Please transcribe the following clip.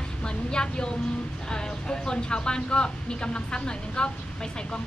เหมือนญาติโยม ผู้คนชาวบ้านก็มีกำลังทรัพย์หน่อยนึงก็ไปใส่กอง